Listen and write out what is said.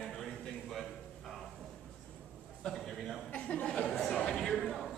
Or anything, but can you hear me now? Can you hear me now?